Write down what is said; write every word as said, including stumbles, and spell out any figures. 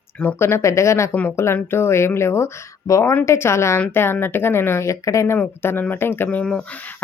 మొక్కున పెద్దగా నాకు మొక్కులు అంటూ ఏం లేవు, బాగుంటే చాలా అంతే అన్నట్టుగా నేను ఎక్కడైనా మొక్కుతానమాట. ఇంకా మేము.